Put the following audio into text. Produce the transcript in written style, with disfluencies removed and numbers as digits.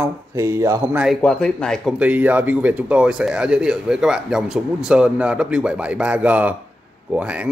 Thì hôm nay qua clip này công ty Vigo Việt chúng tôi sẽ giới thiệu với các bạn dòng súng phun sơn W773G của hãng.